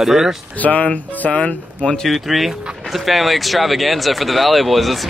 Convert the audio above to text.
First, son, son, 1, 2, 3. It's a family extravaganza for the Valley Boys. Let's